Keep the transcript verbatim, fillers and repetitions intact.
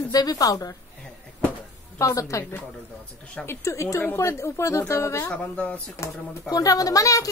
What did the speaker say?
Baby powder, হ্যাঁ, এক powder powder থাকবে। পাউডার দেওয়া আছে। একটু একটু উপরে উপরে ধরতে হবে। সাবান দেওয়া আছে কোনটার মধ্যে, কোনটার মধ্যে মানে।